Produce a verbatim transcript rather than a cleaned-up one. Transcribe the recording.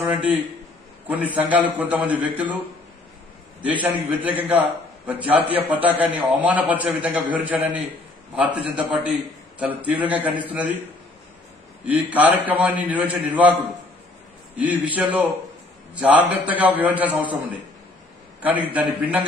కొన్ని సంఘాలు, కొంతమంది వ్యక్తులు దేశానికి వ్యతిరేకంగా జాతీయ పతాకాన్ని అవమానపరిచే విధంగా వ్యవహరించాడని భారతీయ జనతా పార్టీ చాలా తీవ్రంగా ఖండిస్తున్నది. ఈ కార్యక్రమాన్ని నిర్వహించే నిర్వాహకులు ఈ విషయంలో జాగ్రత్తగా వ్యవహరించాల్సిన అవసరం ఉంది. కానీ దాన్ని భిన్నంగా.